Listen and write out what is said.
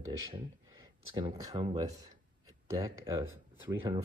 Edition. It's going to come with a deck of 300.